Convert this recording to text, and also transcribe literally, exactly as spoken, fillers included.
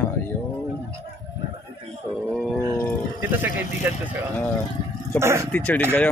Ayun. So, Ito sir, kaibigan ko sir. Ah, so parang teacher din kayo?